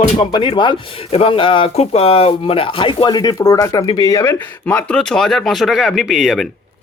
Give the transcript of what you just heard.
কোম্পানির মাল এবং খুব মানে হাই কোয়ালিটির প্রোডাক্ট আপনি পেয়ে যাবেন, মাত্র 6500 টাকায় আপনি পেয়ে যাবেন।